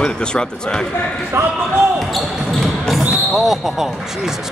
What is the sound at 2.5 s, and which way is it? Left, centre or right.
Basketball bounce, centre.